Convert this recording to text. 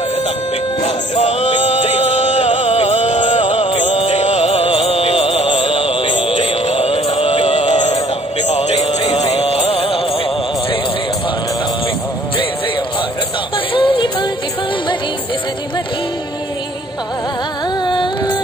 ಪನಿ ಪರಿ ಪ ಮರಿ ಸರಿ ಮರಿ.